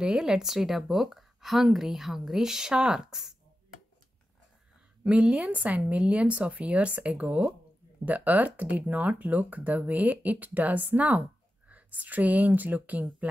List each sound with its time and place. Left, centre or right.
0.0 s a woman's voice: centre
5.0 s a woman's voice: centre